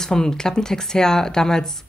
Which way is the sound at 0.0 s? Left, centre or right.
Left.